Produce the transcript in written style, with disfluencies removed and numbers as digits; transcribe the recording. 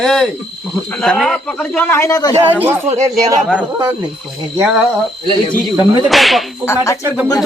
તમે પકડજો ના હાઈ ના તો. નહીં છોડે લ્યા, નહીં છોડે લ્યા. ગમે તે કોક નાટક કર, ગમે.